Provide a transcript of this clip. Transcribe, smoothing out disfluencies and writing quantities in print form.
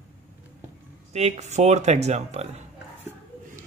Take fourth example.